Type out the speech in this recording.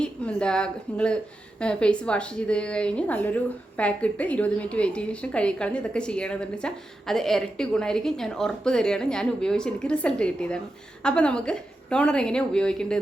എന്താ നിങ്ങൾ face wash ചെയ്ത് കഴിഞ്ഞ് നല്ലൊരു പാക്ക് ഇട്ട് 20 മിനിറ്റ് വെയിറ്റ് ചെയ്തതിന് ശേഷം കഴുകിക്കളഞ്ഞ് ഇതൊക്കെ ചെയ്യണമെന്ന് വെച്ചാൽ അത് ഇരട്ടി ഗുണമായിരിക്കും. ഞാൻ ഉറപ്പ് തരികയാണ്. ഞാൻ ഉപയോഗിച്ച് എനിക്ക് റിസൾട്ട് കിട്ടിയതാണ്. അപ്പോൾ നമുക്ക് ടോണർ എങ്ങനെയാണ് ഉപയോഗിക്കേണ്ടത്?